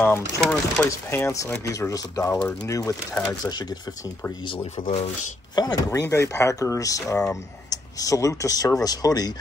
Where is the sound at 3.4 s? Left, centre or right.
Left.